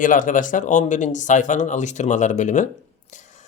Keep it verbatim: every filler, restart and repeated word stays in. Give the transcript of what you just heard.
Sevgili arkadaşlar, on birinci sayfanın alıştırmaları bölümü.